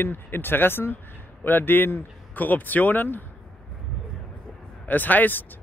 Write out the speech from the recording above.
Interessen oder den Korruptionen. Es heißt,